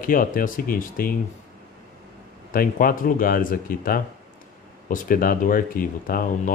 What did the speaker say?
Aqui, ó, tem o seguinte, tá em 4 lugares aqui, tá? Hospedado o arquivo, tá? O